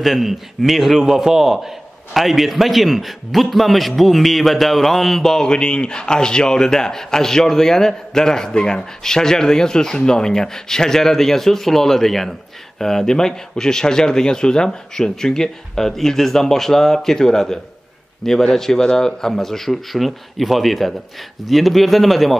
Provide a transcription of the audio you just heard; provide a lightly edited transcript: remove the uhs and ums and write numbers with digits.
Mehru vafo ayb etmakim, butmamish bu meva davron bog'ining ashjorida. Ashjor degani daraxt degani. Shajar degan so'z shundan olingan. Shajara degan so'z sulola degani. Demak, o'sha shajar degan so'z ham shu, chunki ildizdan boshlab ketaveradi. Nevara, chevara hammasi shuni ifoda etadi. Endi bu yerda nima demoqchi?